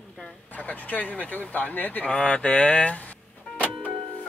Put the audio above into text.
잠깐 주차해 주시면 조금 이따 안내해드릴게요. 아, 네.